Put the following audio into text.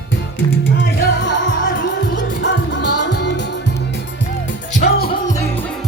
아야룻한 마음.